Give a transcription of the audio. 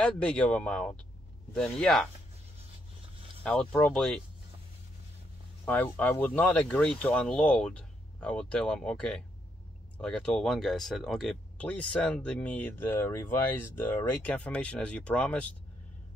That big of amount, then yeah, I would probably, I would not agree to unload. I would tell them, okay, like I told one guy, I said, okay, please send me the revised rate confirmation as you promised.